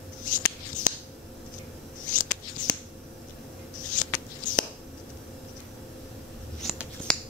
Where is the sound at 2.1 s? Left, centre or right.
Left.